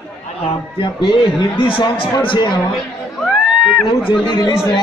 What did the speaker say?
ત્યાં બે હિન્દી સોંગ્સ પણ છે આમાં, જે બહુ જલ્દી રિલીઝ થવા.